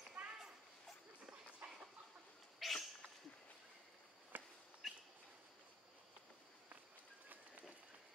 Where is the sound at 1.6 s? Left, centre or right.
Right.